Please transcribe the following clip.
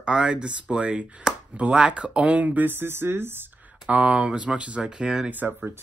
I display black-owned businesses as much as I can, except for